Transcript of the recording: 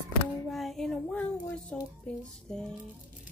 Go ride in a one-horse open sleigh.